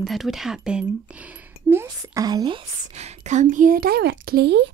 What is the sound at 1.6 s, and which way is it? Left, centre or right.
A woman's voice, right.